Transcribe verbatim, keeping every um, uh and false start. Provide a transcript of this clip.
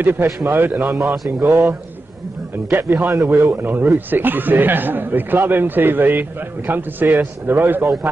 Depeche Mode, and I'm Martin Gore. And get behind the wheel and on Route sixty-six with Club M T V, and come to see us at the Rose Bowl.